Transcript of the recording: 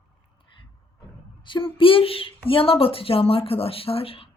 Şimdi bir yana batacağım arkadaşlar.